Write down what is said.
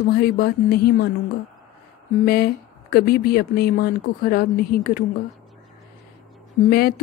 तुम्हारी बात नहीं मानूंगा। मैं कभी भी अपने ईमान को ख़राब नहीं करूँगा। मैं।